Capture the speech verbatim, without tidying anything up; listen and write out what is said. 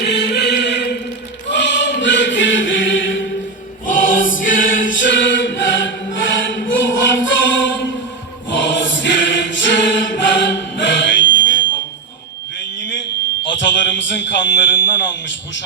Kan dökerim, vazgeçemem ben bu haktan, vazgeçemem ben. Rengini, rengini atalarımızın kanlarından almış bu.